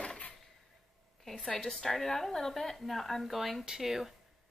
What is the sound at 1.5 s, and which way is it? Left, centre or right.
A woman's voice, centre.